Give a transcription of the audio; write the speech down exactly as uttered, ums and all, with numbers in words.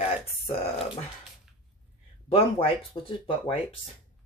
Got some bum wipes, which is butt wipes.